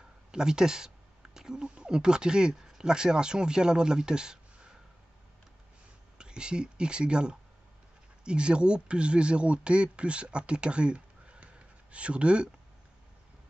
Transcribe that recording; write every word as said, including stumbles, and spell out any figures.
La vitesse. On peut retirer l'accélération via la loi de la vitesse. Ici, x égale x zéro plus v zéro t plus A T carré sur deux.